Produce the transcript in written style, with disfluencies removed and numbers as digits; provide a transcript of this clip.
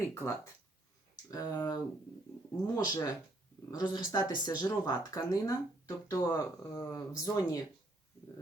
Наприклад, може розростатися жирова тканина, тобто в зоні